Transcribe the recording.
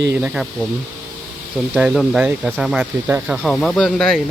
นะครับผม สนใจรุ่นใดก็สามารถที่จะเข้ามาเบิ่งได้.